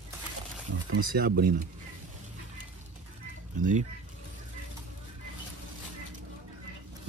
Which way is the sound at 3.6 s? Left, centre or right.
Right.